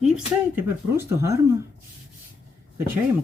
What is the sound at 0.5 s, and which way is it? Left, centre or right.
Speech, centre.